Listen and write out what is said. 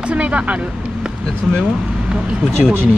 爪がある。で、爪は内々に。